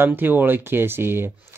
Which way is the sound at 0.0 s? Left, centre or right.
Right.